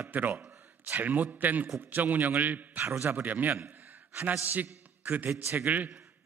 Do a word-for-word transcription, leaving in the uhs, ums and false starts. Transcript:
받들어 잘못된 국정 운영을 바로잡으려면 하나씩 그 대책을